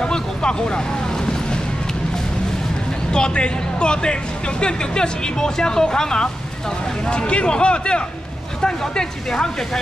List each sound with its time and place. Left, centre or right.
0.0 s vehicle: centre
3.1 s speech: centre